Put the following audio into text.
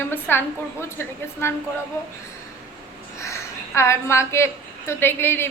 আমি স্নান করবো, ছেলেকে স্নান করাবো, আর মাকে তো দেখলেই।